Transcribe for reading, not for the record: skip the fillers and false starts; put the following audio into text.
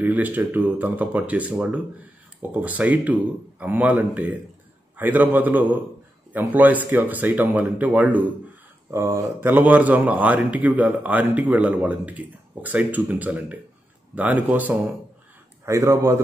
Real estate తనతో పాటు చేసిన వాళ్ళు ఒక సైటు అమ్మాలంటే హైదరాబాద్లో ఎంప్లాయీస్కి ఒక సైట్ అమ్మాలంటే వాళ్ళు తెల్లవారుజామున 6ంటికి వెళ్ళాలి వాళ్ళ ఇంటికి ఒక సైట్ చూపించాలంటే. దానికోసం హైదరాబాద్.